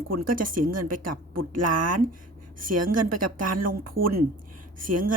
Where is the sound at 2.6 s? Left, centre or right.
Right.